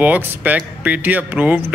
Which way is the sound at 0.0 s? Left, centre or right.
Right.